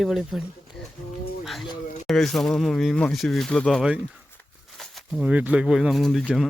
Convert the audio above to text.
അടിപൊളി പണി. ഗൈസ്, നമ്മളൊന്ന് മീൻ വാങ്ങിച്ച് വീട്ടിലെത്താറായി. വീട്ടിലേക്ക് പോയി നടന്നുകൊണ്ടിരിക്കുകയാണ്.